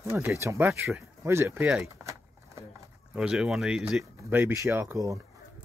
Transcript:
Well, get on battery. What is it, a PA? Yeah. Or is it one of the, is it Baby Shark horn?